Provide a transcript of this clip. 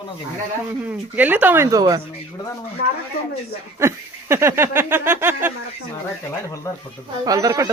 ಎಲ್ಲಿ ತಗೊಂಬಂದ್ವು? ಮಾರಕ್ಕೆಲ್ಲ ಇಲ್ಲಿ ಹೊಲ್ದಾರ ಕೊಟ್ಟದ್ದು. ಹೊಲ್ದಾರ್ ಕೊಟ್ಟ.